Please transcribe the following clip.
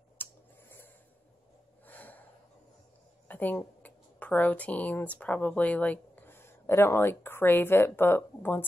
I think proteins probably, like, I don't really crave it, but once